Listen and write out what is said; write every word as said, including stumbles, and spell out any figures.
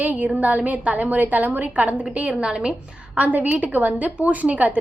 இருந்தாலுமே, தலைமுறை தலைமுறை கடந்துக்கிட்டே இருந்தாலுமே அந்த வீட்டுக்கு வந்து பூசணிக்காய்.